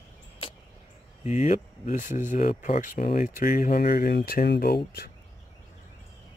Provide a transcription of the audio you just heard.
Yep, this is approximately 310 volts.